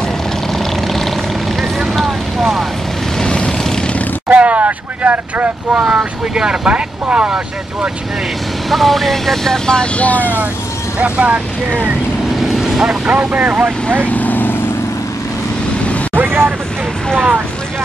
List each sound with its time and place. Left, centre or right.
0.6 s vehicle: centre
3.2 s vehicle: centre
4.3 s speech: right
8.6 s speech: centre
9.9 s speech: left
11.0 s speech: right
12.4 s boat: centre
13.0 s speech: right
14.0 s vehicle: left
16.2 s vehicle: right